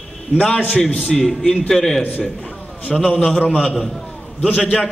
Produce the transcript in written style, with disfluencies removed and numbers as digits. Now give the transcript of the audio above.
Наші всі інтереси. Шановна громада, дуже дякую.